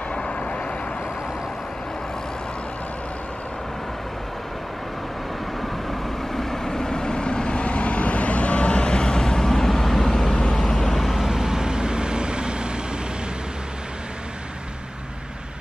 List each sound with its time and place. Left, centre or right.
5.6 s vehicle: centre
10.9 s vehicle: centre
11.3 s vehicle: centre